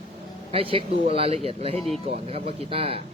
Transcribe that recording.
ให้เช็คดูรายละเอียดอะไรให้ดีก่อนนะครับว่ากีตาร์